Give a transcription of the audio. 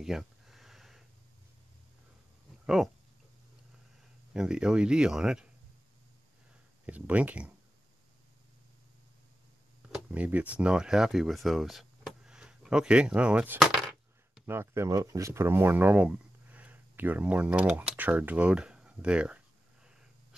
Again. Oh, and the LED on it is blinking. Maybe it's not happy with those. Okay, well, let's knock them out and just put a more normal, give it a more normal charge load there.